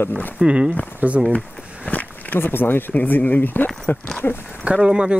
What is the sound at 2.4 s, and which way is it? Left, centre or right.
Speech, left.